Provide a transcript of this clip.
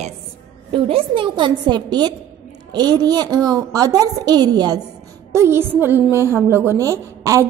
Today's new concept is area, others areas. तो इसमें हम लोगों ने।